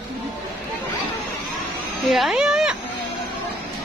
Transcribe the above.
Ya, ayo, ayo.